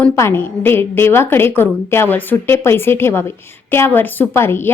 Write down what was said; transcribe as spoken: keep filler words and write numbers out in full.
पाने देठ देवाकडे करून त्यावर सुट्टे पैसे ठेवावे. त्यावर सुपारी.